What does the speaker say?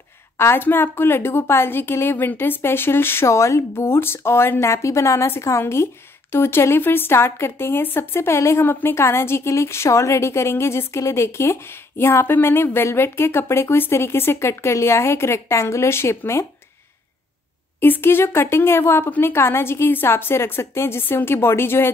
आज मैं आपको लड्डू गोपाल जी के लिए winter special shawl, boots और नैपी बनाना सिखाऊंगी। तो चलिए फिर स्टार्ट करते हैं। सबसे पहले हम अपने कान्हा जी के लिए एक शॉल रेडी करेंगे, जिसके लिए देखिए यहाँ पे मैंने वेलवेट के कपड़े को इस तरीके से कट कर लिया है एक रेक्टेंगुलर शेप में। इसकी जो कटिंग है वो आप अपने कान्हा जी के हिसाब से रख सकते हैं, जिससे उनकी बॉडी जो है।